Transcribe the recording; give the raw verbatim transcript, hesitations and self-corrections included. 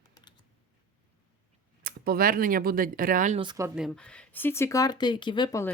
Повернення буде реально складним. Всі ці карти, які випали,